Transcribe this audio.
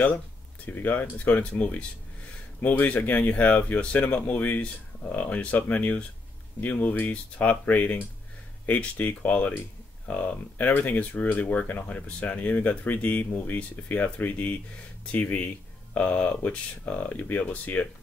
Other TV guide. Let's go into movies. Movies, again, you have your cinema movies on your submenus, new movies, top rating, HD quality, and everything is really working 100%. You even got 3D movies if you have 3D TV, which you'll be able to see it.